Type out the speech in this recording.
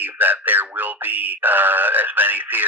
That there will be as many theaters.